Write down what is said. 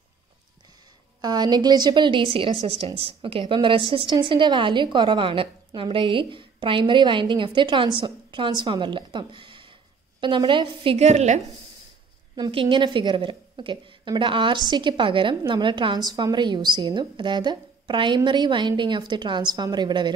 Negligible DC resistance. Okay, അപ്പം റെസിസ്റ്റൻസിന്റെ value കുറവാണ് നമ്മുടെ ഈ primary winding of the ട്രാൻസ്ഫോമറിൽ. അപ്പം നമ്മുടെ ഫിഗറിൽ നമുക്കിങ്ങനെ ഫിഗർ വരും. ഓക്കെ, നമ്മുടെ RCക്ക് പകരം നമ്മൾ ട്രാൻസ്ഫോമർ യൂസ് ചെയ്യുന്നു. അതായത് primary winding of the transformer ഇവിടെ വരും.